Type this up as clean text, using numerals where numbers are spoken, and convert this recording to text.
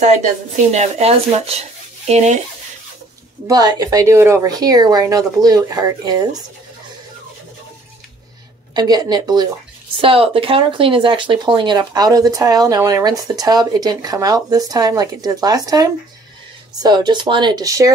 Side doesn't seem to have as much in it, but if I do it over here where I know the blue part is, I'm getting it blue. So the CounterClean is actually pulling it up out of the tile. Now when I rinsed the tub, it didn't come out this time like it did last time. So just wanted to share.